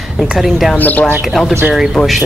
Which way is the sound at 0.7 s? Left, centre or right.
Left.